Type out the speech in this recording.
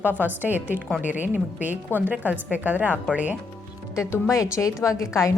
ಫಸ್ಟೇ ಎತ್ತಿಟ್ಕೊಂಡಿರಿ, ನಿಮಗೆ ಬೇಕು ಅಂದರೆ ಕಲಿಸ್ಬೇಕಾದ್ರೆ ಹಾಕ್ಕೊಳ್ಳಿ. ಮತ್ತು ತುಂಬ ಯಥೇಚ್ಛವಾಗಿ ಕಾಯಿ.